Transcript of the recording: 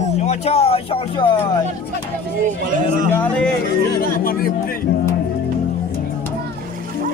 Shong chai, shong chai. Jali.